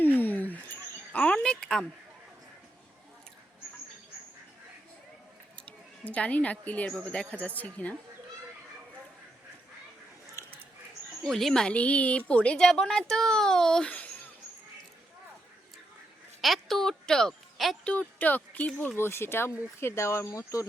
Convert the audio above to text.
অনেক আম। জানি না ক্লিয়ার ভাবে দেখা যাচ্ছে কিনা। ওলে মালি, পড়ে যাব না তো। এত টক, এত টক, কি বলবো, সেটা মুখে দেওয়ার মতো।